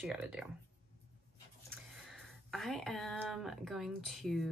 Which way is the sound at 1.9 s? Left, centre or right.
Centre.